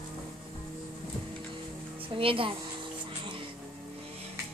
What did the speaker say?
So you got.